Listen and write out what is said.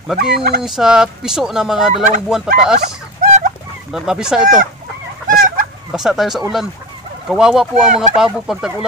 Maging sa piso na mga 2 buwan pataas. Mabisa ito. Basa tayo sa ulan. Kawawa po ang mga pabo pag tag-ulan.